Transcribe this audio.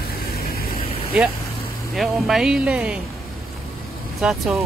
Ia, e oo mai le tatou.